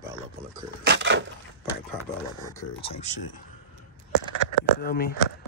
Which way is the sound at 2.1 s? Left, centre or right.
Left.